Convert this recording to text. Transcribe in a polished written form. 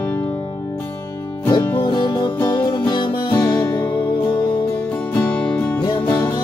Fue por él o por mi amado, mi amado.